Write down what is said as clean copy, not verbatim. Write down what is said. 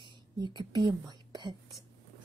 You could be my pet.